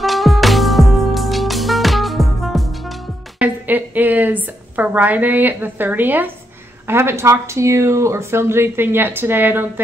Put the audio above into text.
It is Friday the 30th. I haven't talked to you or filmed anything yet today, I don't think.